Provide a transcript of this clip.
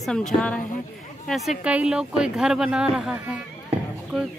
समझा रहे हैं। ऐसे कई लोग, कोई घर बना रहा है, कोई।